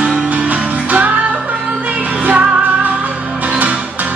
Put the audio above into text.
Spiraling down.